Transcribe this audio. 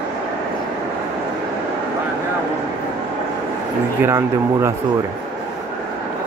Il grande muratore.